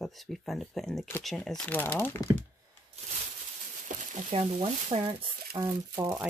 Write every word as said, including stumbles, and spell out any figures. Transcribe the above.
Thought this would be fun to put in the kitchen as well. I found one clearance um, fall